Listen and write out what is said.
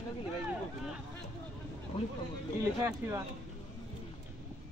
गेलेखायासैबा।